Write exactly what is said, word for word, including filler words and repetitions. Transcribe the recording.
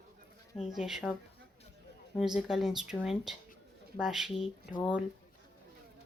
এই যে সব মিউজিক্যাল ইনস্ট্রুমেন্ট, বাঁশি, ঢোল।